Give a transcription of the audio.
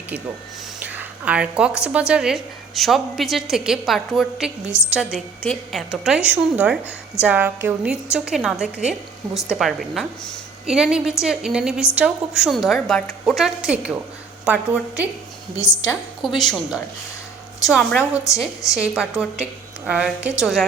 Kilo. আর কক্সবাজারের সব বিচের থেকে পাটুয়ারটেক বিচটা দেখতে এতটাই সুন্দর যা কেউ নিজ চোখে না দেখলে বুঝতে পারবেন না। ইনানি বিচটাও খুব সুন্দর, বাট ওটার থেকেও পাটুয়ারটেক বিচটা খুবই সুন্দর। সো আমরা হচ্ছে সেই পাটুয়ারটেক কে চলে।